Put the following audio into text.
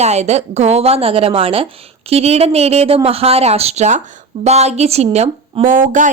ആയത് ഗോവ നഗരമാണ്. കിരീടം നേടിയത് മഹാരാഷ്ട്ര. ഭാഗ്യചിഹ്നം മോഗ.